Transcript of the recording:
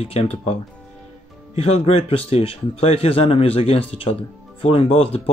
He came to power. He held great prestige and played his enemies against each other, fooling both the